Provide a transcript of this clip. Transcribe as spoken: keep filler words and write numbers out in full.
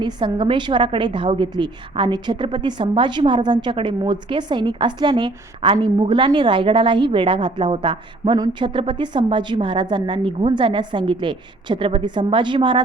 संगमेश्वराकडे धाव घेतली आणि छत्रपती संभाजी महाराजांच्याकडे मोजके सैनिक असल्याने आणि मुघलांनी रायगडालाही वेढा घातला होता, म्हणून छत्रपती संभाजी महाराजांना निघून जाण्यास सांगितले. छत्रपती संभाजी महाराज.